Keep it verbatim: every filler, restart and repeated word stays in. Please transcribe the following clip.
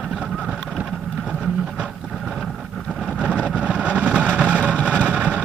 (no speech)